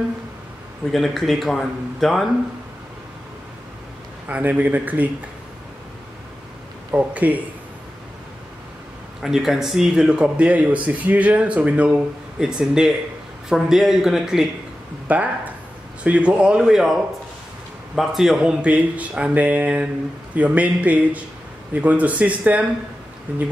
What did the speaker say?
We're going to click on done, and then we're going to click OK. And you can see, if you look up there, you'll see Fusion, so we know it's in there. From there, you're going to click back. So you go all the way out, back to your home page, and then your main page. You go into system, and you